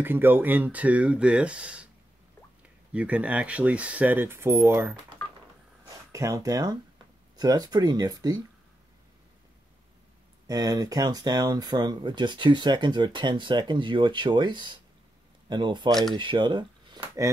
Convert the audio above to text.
You can go into this. You can actually set it for countdown. So that's pretty nifty. And it counts down from just 2 seconds or 10 seconds, your choice. And it'll fire the shutter.